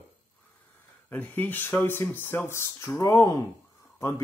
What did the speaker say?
And he shows himself strong on